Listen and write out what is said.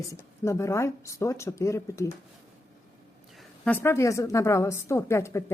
Набираю 104 петлі. Насправді я набрала 105 петель.